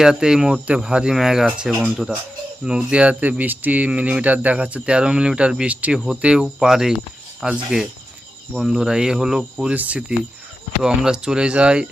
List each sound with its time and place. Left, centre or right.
0.0 s speech: centre
6.6 s speech: centre
9.7 s speech: right
10.8 s speech: centre